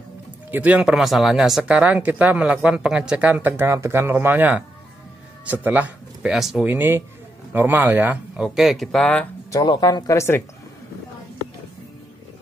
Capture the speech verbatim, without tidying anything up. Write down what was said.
Itu yang permasalahannya. Sekarang kita melakukan pengecekan tegangan-tegangan normalnya setelah P S U ini normal ya. Oke, kita colokkan ke listrik.